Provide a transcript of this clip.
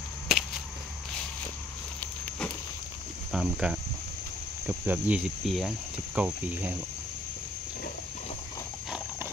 ปาล์มกะเกือบๆ 20 ปีแล้ว 19 ปีแค่